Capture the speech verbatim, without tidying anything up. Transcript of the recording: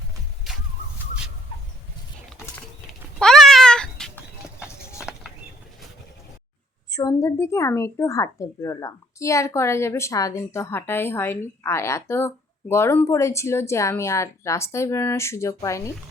সন্ধ্যের দিকে আমি একটু হাঁটতে বেরোলাম। কি আর করা যাবে, সারাদিন তো হাঁটাই হয়নি, আর এত গরম পড়েছিল যে আমি আর রাস্তায় বেরোনোর সুযোগ পাইনি।